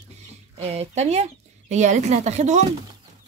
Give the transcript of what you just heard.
التانية هي قالت لي هتاخدهم.